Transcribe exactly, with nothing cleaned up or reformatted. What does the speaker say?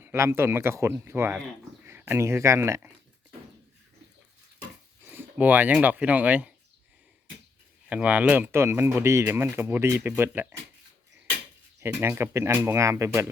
ลำต้นมันก็ขนคือว่า อันนี้คือกันแหละ บ่ว่าหยังดอกพี่น้องเอ้ย คันว่าเริ่มต้นมันบ่ดีเดี๋ยวมันก็บ่ดีไปเบิดแหละ เฮ็ดหยังก็เป็นอันบ่งามไปเบิด